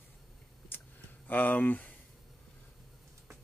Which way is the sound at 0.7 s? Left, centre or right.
Left.